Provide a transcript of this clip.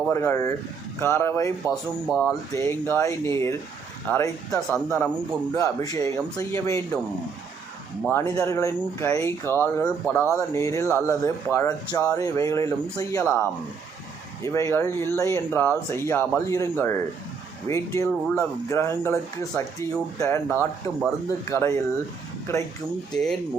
அவர்கள் கறவை பசும்பால், தேங்காய் நீர், அரைத்த சந்தனம் கொண்டு அபிஷேகம் செய்ய வேண்டும். மனிதர்களின் கை கால்கள் படாத நீரில் அல்லது பழச்சாறு இவைகளிலும் செய்யலாம். இவைகள் இல்லை என்றால் செய்யாமல் இருங்கள். வீட்டில் உள்ள விக்கிரகங்களுக்கு சக்தியூட்ட நாட்டு மருந்து கடையில் கிடைக்கும் தேன்.